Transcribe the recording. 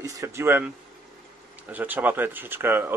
I stwierdziłem, że trzeba tutaj troszeczkę